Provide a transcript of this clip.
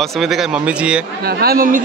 और सुमित का मम्मी जी है। हाँ, हाय मम्मी।